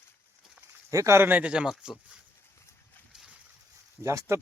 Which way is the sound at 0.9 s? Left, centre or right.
Right.